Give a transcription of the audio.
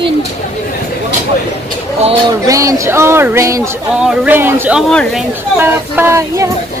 Orange, orange, orange, orange, papaya.